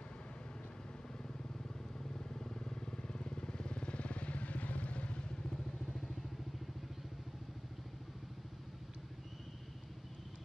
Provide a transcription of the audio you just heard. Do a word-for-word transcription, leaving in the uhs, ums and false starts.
(no speech)